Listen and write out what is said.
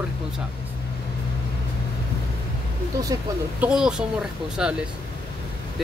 Responsables. Entonces, cuando todos somos responsables,